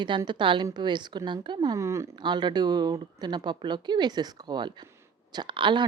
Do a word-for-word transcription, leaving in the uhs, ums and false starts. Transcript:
ఇదంతా తాలింపు వేసుకున్నాక మనం ఆల్రెడీ ఉడుకుతున్న పప్పులోకి వేసేసుకోవాలి. చాలా.